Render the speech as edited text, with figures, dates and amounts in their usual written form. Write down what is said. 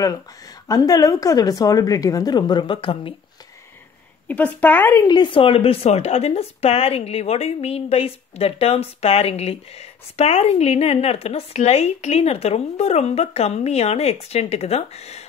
அந்த அளவுக்கு அதோட சாலுபிலிட்டி வந்து ரொம்ப ரொம்ப கம்மி. இப்போ sparingly soluble salt, அது என்ன sparingly? What you mean by the term sparingly? ஸ்பேரிங்லின்னு என்ன அர்த்தம்னா ஸ்லைட்லின்னு அர்த்தம். ரொம்ப ரொம்ப கம்மியான எக்ஸ்டென்ட்டுக்கு தான்.